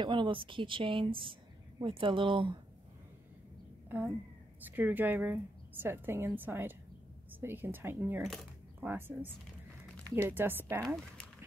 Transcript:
Get one of those keychains with the little screwdriver set thing inside so that you can tighten your glasses. You get a dust bag.